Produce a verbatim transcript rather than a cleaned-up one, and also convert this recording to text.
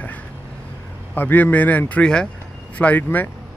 अब ये main entry है फ़्लाइट में।